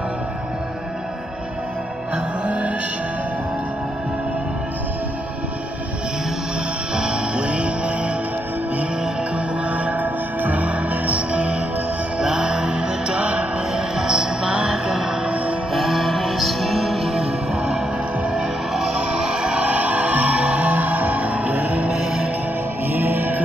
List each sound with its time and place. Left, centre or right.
2.4 s music: right
7.0 s music: centre
9.7 s music: right
13.7 s music: centre
15.2 s music: right
15.7 s music: centre
17.2 s music: centre
19.5 s music: right
21.9 s music: centre
22.9 s music: right